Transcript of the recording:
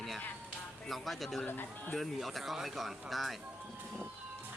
เนี่ย เราก็จะเดินเดินหนีออกจากกล้องไปก่อนได้